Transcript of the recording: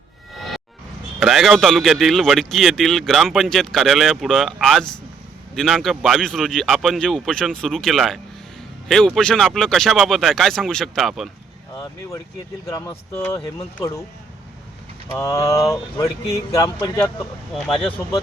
रायगाव तालुक्यातील वडकी येथील ग्रामपंचायत कार्यालयापुढं आज दिनांक 22 रोजी आपण जे उपोषण सुरू केलं आहे, हे उपोषण आपलं कशाबाबत आहे, काय सांगू शकता आपण? मी वडकी येथील ग्रामस्थ हेमंत कडू. वडकी ग्रामपंचायत माझ्यासोबत.